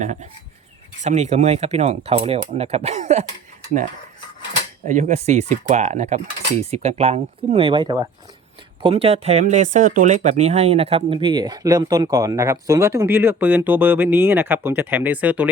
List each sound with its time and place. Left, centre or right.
0.0 s speech: right
4.9 s speech: right; by 15.4 s centre